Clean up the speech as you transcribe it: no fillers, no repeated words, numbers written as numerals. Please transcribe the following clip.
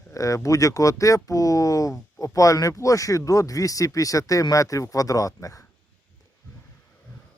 Будь-якого типу опальною площею до 250 метрів квадратних.